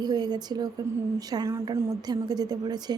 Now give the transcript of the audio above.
হয়ে গেছিলো, 9:30টার মধ্যে আমাকে যেতে বলেছে।